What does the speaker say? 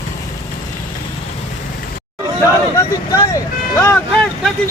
నశించాలి. కాంగ్రెస్.